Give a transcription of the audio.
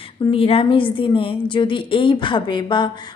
নিরামিষ দিনে যদি এইভাবে বা।